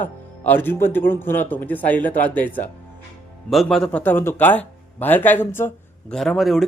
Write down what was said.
अर्जुन पण तिकडून खुणावतो, म्हणजे सायलीला त्रास द्यायचा. मग माझा प्रताप म्हणतो, काय बाहेर काय तुमचं घरामध्ये एवढी?